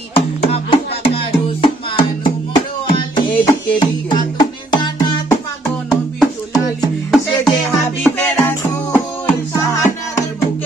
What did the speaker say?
আবু বকর, উসমান, উমর, আলী, এদিকে এদিকে। খাতুনে জান্নাত মাগো নবী দুলালি, সে যে হাবিবে রাসূল শাহানার বুকে।